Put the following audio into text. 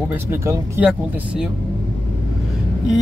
Uber explicando o que aconteceu. E